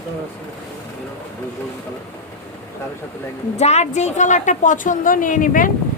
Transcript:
যার যেই কালারটা পছন্দ নিয়ে নেবেন।